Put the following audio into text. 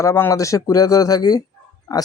বাংলাদেশে কুরিয়ার করে থাকি।